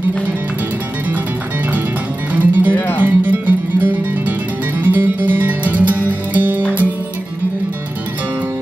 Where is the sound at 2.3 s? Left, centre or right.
Right.